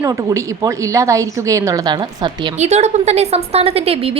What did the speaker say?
Not കൂടി ഇപ്പോൾ ഇല്ലാതായിരിക്കുകയെന്നുള്ളതാണ് സത്യം. ഇതോടൊപ്പം തന്നെ സംസ്ഥാനത്തിന്റെ വിവിധ